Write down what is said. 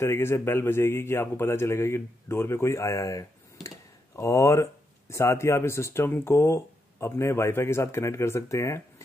तरीके से बेल बजेगी कि आपको पता चलेगा कि डोर पे कोई आया है। और साथ ही आप इस सिस्टम को अपने वाईफाई के साथ कनेक्ट कर सकते हैं।